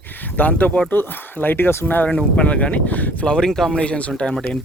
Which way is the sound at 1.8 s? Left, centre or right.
Left.